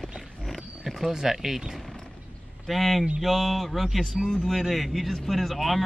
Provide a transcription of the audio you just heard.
It closes at 8. Dang, yo, Roque smooth with it. He just put his arm